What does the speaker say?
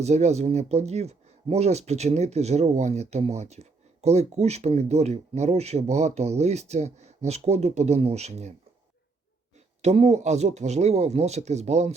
Зав'язування плодів може спричинити жирування томатів, коли кущ помідорів нарощує багато листя на шкоду плодоношення. Тому азот важливо вносити збалансовано.